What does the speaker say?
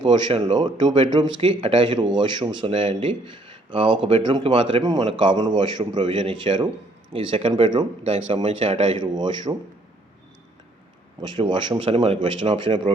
పోర్షన్లో two బెడ్రూమ్స్కి attached washrooms ఉన్నాయండి. ఒక బెడ్రూమ్కి మాత్రమే మన common washroom provision ఇచ్చారు. ఈ సెకండ్ బెడ్రూమ్, దానికి సంబంధించిన attached washroom. Mostly washrooms అని మనకి వెస్టర్న్ ఆప్షన్.